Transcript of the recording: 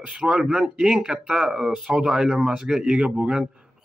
Isroil bilan eng katta savdo aylanmasiga ega bo'lgan.